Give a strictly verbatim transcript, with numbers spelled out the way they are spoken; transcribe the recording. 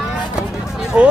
โอ้